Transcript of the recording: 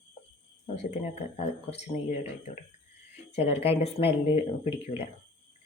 ആവശ്യത്തിനൊക്കെ അത് കുറച്ച് നെയ്യ് ഒഴിച്ച് കൊടുക്കുക. ചിലർക്ക് അതിന്റെ സ്മെല്ല് പിടിക്കില്ല.